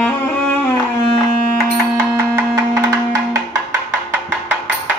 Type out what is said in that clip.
(no speech)